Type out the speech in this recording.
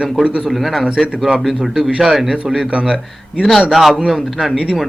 கொடுக்க சொல்லுங்க, நாங்கள் சேர்த்துக்கிறோம் அப்படின்னு சொல்லிட்டு விஷாலினி சொல்லியிருக்காங்க. இதனால தான் அவங்கள வந்துட்டு நான் நீதிமன்றம்.